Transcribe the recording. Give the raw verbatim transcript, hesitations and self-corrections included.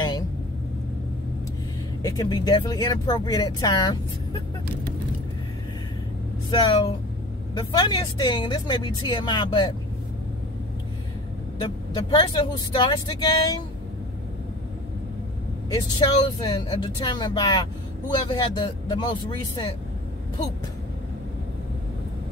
It can be definitely inappropriate at times. So the funniest thing, this may be T M I, but the, the person who starts the game is chosen and determined by whoever had the, the most recent poop.